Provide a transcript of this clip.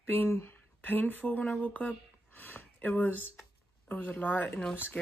Being painful when I woke up. It was a lot and it was scary.